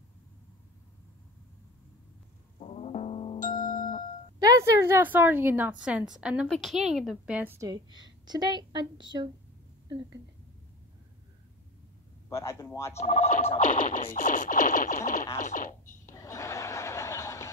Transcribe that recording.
That's just already nonsense, and I became the best day. Today I show. But I've been watching. It turns out Bebe is kind of an asshole.